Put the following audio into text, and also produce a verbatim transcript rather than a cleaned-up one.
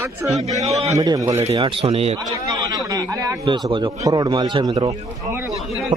Medium quality આઠસો ને એક. જોઈ શકો છો, ફોરવર્ડ માલ છે મિત્રો.